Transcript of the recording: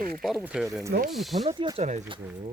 바로 붙어야 되는데. 너무 건너뛰었잖아요 지금.